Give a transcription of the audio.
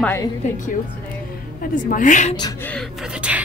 Thank you. That is my rant for the day.